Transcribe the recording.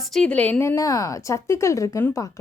First இதில் என்னென்ன சத்துக்கள் இருக்குன்னு பார்க்கலாம்.